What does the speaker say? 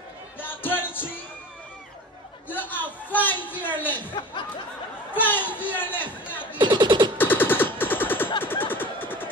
You are 33. You have 5 years left. 5 years left.